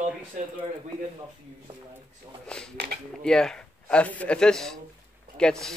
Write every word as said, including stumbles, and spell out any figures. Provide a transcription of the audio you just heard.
Robbie said there, if we get enough views and likes on this video, we will Yeah, if, if this gets.